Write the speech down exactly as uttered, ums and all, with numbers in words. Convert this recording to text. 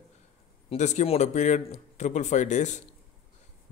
இந்த ஸ்கீமோட period triple five days.